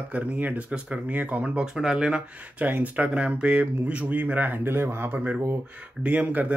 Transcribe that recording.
करनी है, डिस्कस करनी है, कमेंट बॉक्स में डाल लेना, चाहे इंस्टाग्राम पे मूवी शूवी मेरा हैंडल है, वहाँ पर मेरे को डीएम कर देना।